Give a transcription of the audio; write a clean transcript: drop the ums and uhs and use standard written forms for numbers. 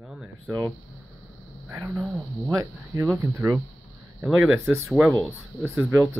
On there, so I don't know what you're looking through. And look at this, this swivels. This is built to